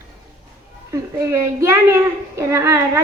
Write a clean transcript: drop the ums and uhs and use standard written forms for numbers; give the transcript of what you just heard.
ગયા ને.